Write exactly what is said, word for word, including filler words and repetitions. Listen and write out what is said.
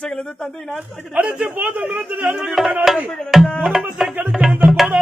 தந்தை நான் அடிச்சு போதும் நிறுத்தது. அறிவுகெட்ட நாய். குடும்பத்தை கெடுக்கும் இந்த கோடா.